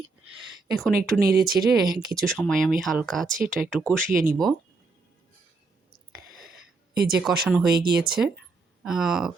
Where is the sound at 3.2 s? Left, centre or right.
Right.